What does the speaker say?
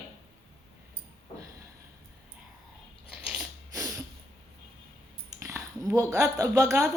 बघा.